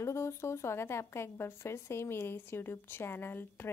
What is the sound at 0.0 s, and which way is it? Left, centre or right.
Speech, left.